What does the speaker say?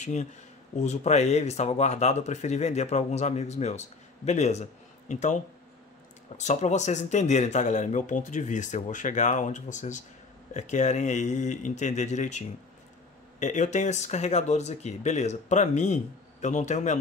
Tinha uso para ele, estava guardado, eu preferi vender para alguns amigos meus. Beleza. Então, só para vocês entenderem, tá, galera? Meu ponto de vista. Eu vou chegar onde vocês querem aí entender direitinho. Eu tenho esses carregadores aqui, beleza. Para mim, eu não tenho o menor